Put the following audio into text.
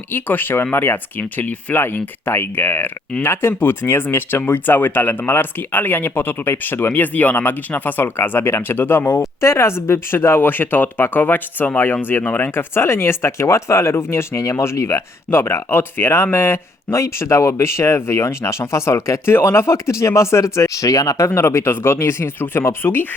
I kościołem Mariackim, czyli Flying Tiger. Na tym płótnie zmieszczę mój cały talent malarski, ale ja nie po to tutaj przyszedłem. Jest i ona, magiczna fasolka, zabieram cię do domu. Teraz by przydało się to odpakować, co mając jedną rękę wcale nie jest takie łatwe, ale również nie niemożliwe. Dobra, otwieramy. No i przydałoby się wyjąć naszą fasolkę. Ty, ona faktycznie ma serce. Czy ja na pewno robię to zgodnie z instrukcją obsługi?